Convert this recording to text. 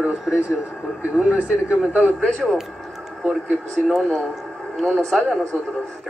Los precios, porque uno les tiene que aumentar los precios, porque pues, si no, no nos sale a nosotros.